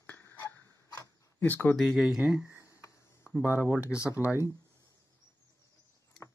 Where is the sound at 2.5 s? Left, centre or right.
Left.